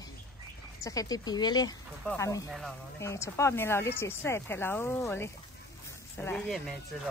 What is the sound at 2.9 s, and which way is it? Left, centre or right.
Speech, centre.